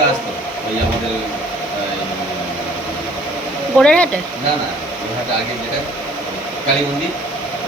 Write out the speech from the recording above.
আসতো ওই আমাদের গড়েরহাটে? না না, ওই আগে যেটা কালী মন্দির।